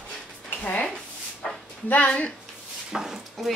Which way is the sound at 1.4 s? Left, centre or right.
Centre.